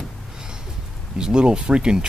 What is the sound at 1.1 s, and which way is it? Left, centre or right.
Speech, right.